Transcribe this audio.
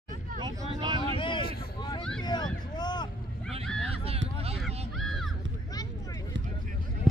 Go for a run, Lucas. Midfield, drop.